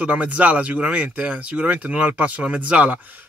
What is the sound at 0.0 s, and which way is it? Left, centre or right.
Speech, right.